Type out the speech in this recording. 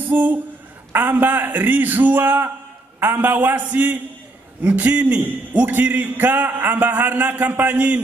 Amba rijua, amba wasi mkini ukirika amba harina kampanyi.